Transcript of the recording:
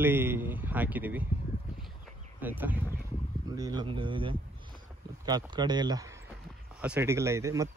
ಅಲ್ಲಿ ಹಾಕಿದ್ದೀವಿ, ಆಯಿತಾ. ನೋಡಿ ಇಲ್ಲೊಂದು ಇದೆ, ಮತ್ತು ಆ ಕಡೆ ಎಲ್ಲ ಆ ಸೈಡಿಗೆಲ್ಲ ಇದೆ. ಮತ್ತು.